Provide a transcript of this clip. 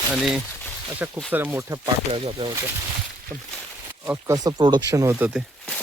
आणि अशा खूप साऱ्या मोठ्या पाकळ्या झाल्या होत्या. पण कसं प्रोडक्शन होतं ते.